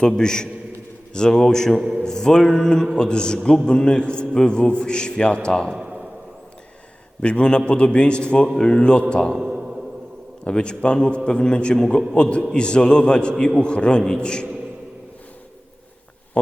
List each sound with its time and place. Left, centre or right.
0.2 s a man's voice: centre
7.2 s a man's voice: centre
9.4 s a sound: centre
10.4 s a man's voice: centre